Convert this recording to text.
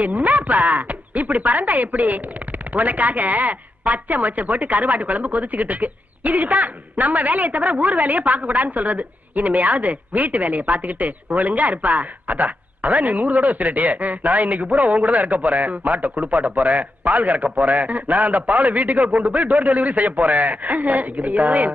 என்னப்பா இப்படி பறந்தா எப்படி? உனக்காக பச்சை மொச்சை போட்டு கருவாட்டு குழம்பு கொதிச்சுக்கிட்டு இருக்கு. இதுக்குதான் நம்ம வேலையை தவிர ஊர் வேலையை பார்க்க கூடாதுன்னு சொல்றது. இனிமையாவது வீட்டு வேலையை பாத்துக்கிட்டு ஒழுங்கா இருப்பா. அதான் நீ 100 தடவை சொல்லிட்டியே. நான் இன்னைக்கு பூரா உன் கூட தான் இருக்க போறேன். மாட்டை குளிப்பாட்ட போறேன், பால் கறக்க போறேன். நான் அந்த பாலை வீட்டுக்கே கொண்டு போய் டோர் டெலிவரி செய்ய போறேன். ஐயோ, என்.